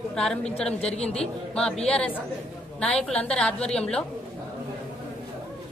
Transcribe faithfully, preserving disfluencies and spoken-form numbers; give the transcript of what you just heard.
ప్రారంభించడం జరిగింది మా బీఆర్ఎస్ నాయకులందరి ఆధ్వర్యంలో.